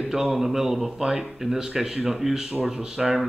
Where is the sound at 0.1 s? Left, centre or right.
Centre.